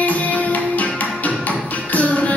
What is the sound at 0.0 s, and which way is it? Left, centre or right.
Music, left.